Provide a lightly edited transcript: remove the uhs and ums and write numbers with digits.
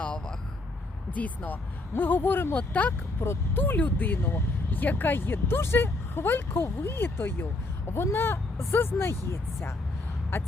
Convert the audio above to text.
Дійсно, ми говоримо так про ту людину, яка є дуже хвальковитою, вона зазнається. А